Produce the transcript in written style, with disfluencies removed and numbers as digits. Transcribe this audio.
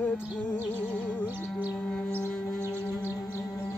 Gurbet.